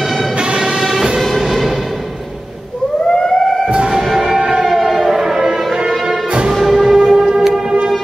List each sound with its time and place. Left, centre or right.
0.6 s music: centre
3.1 s siren: centre
3.7 s music: right
4.1 s a sound: centre
4.5 s choir: centre
4.7 s music: centre